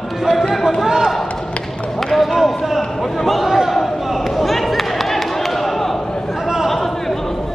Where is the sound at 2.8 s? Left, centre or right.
Centre.